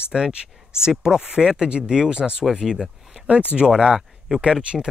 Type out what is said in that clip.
Instante ser profeta de Deus na sua vida. Antes de orar, eu quero te